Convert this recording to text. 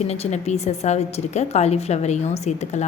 சின்ன சின்ன பீசஸாக வச்சுருக்க காலிஃப்ளவரையும் சேர்த்துக்கலாம்.